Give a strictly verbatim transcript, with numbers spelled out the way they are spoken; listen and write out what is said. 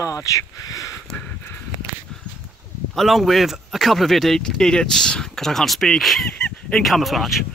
Along with a couple of idi- idiots, because I can't speak, in camouflage.